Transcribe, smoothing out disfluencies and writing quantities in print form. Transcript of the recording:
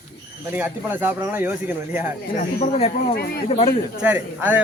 இப்போ நீங்கள் அத்திப்பழம் சாப்பிட்றாங்கன்னா யோசிக்கணும் இல்லையா? இது வருது. சரி, அது.